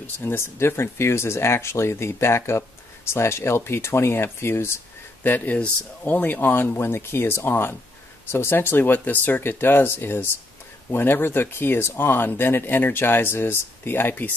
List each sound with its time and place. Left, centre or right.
0.0 s speech: left
5.2 s speech: left